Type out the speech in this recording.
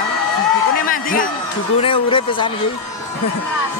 Dukune mandi, Kang. Dukune urip pisan iki.